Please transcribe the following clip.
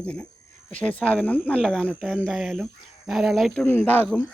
ഇതിന്. പക്ഷേ സാധനം നല്ലതാണ് കേട്ടോ. എന്തായാലും ധാരാളമായിട്ടുണ്ടാകും.